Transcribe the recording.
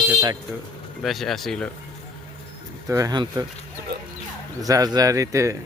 দেশে থাকতো, দেশে আসিল। তো এখন তো যার যারিতে।